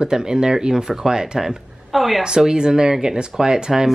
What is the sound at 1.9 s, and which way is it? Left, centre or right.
Speech, centre.